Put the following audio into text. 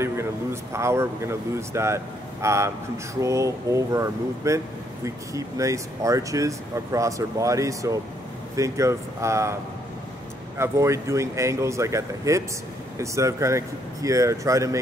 We're gonna lose power, we're gonna lose that control over our movement. We keep nice arches across our body. So think of avoid doing angles like at the hips. Instead of kind of try to make